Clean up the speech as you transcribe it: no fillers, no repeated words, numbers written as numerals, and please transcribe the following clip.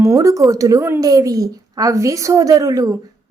3 కోతులు ఉండేవి. అవి సోదరులు.